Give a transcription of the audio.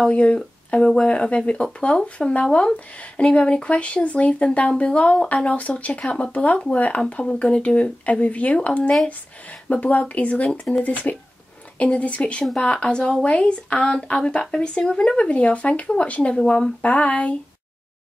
You are aware of every upload from now on. And if you have any questions, leave them down below, and also check out my blog where I'm probably going to do a review on this. My blog is linked in the description bar as always, and I'll be back very soon with another video. Thank you for watching, everyone. Bye.